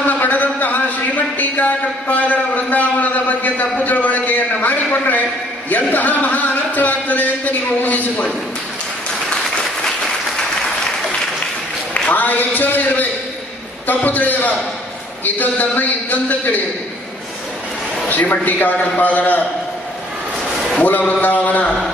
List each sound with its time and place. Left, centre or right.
0.0 s a sound: left
5.7 s a man's voice: left
12.1 s a man's voice: left
18.1 s a man's voice: left
21.0 s a man's voice: left